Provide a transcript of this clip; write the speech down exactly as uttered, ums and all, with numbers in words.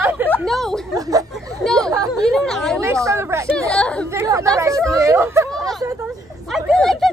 No. No. You know what I wish? Nick from the Rex. Shut up. Nick from the Rex Blue. I feel like the